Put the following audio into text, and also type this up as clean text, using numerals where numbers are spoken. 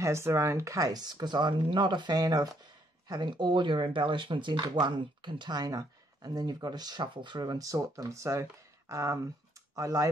Has their own case, because I'm not a fan of having all your embellishments into one container and then you've got to shuffle through and sort them. So I